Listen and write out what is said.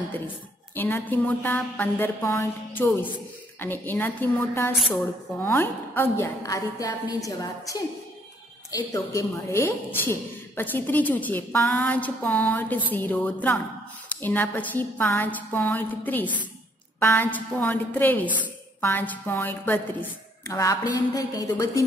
30, એનાથી મોટા 15.24 અને એનાથી મોટા 16.11. આ રીતે આપણે જવાબ છે એ તો કે મળે છે. પછી ત્રીજું છે 5.03, એના પછી 5.30, 5.23, 5.32. હવે આપણે એમ થાય કે અહીં તો બધી